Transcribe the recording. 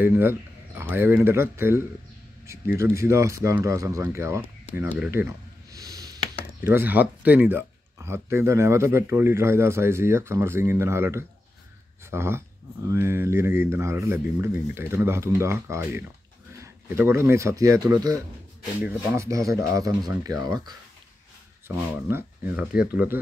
6 වෙනිදාටත් තෙල් ලීටර් 20,000 ගානට ආසන්න සංඛ්‍යාවක් මේ නගරයට එනවා. ඊට පස්සේ 7 වෙනිදා නැවත පෙට්‍රෝල් ලීටර් 6600ක් සමරසිංහ ඉන්ධන හලට සහ මේ ලියනගේ ඉන්ධන හලට ලැබීමට නියමිතයි. එතන 13,000ක් ආයෙ එනවා. එතකොට මේ සතිය ඇතුළත තෙල් ලීටර් 50,000කට ආසන්න සංඛ්‍යාවක් සමාවන්න මේ සතිය ඇතුළත.